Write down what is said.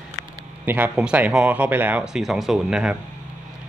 นี่ครับ ผมใส่ฮอเข้าไปแล้ว 420 นะครับ